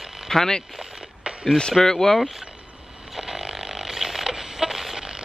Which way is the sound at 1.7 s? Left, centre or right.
Centre.